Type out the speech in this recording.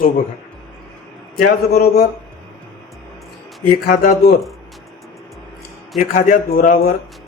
बघा. त्याचबरोबर एखादा दोर एखाद्या दोरावर.